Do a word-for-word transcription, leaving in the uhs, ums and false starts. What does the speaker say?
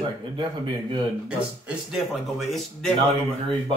It'd definitely be a good. It's, it's definitely gonna be. It's definitely ninety degrees by.